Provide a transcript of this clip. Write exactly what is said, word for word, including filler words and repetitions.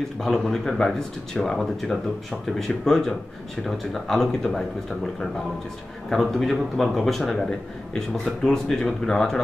ভালো মলিকুলার বায়োলজিস্টের চেয়েও আমাদের যেটা সবচেয়ে বেশি প্রয়োজন সেটা হচ্ছে আলোকিত বায়োকেমিস্ট আর মলিকুলার বায়োলজিস্ট। কারণ তুমি যখন তোমার গবেষণাগারে এই সমস্ত টুলস নিয়ে যখন তুমি নাড়াচাড়া।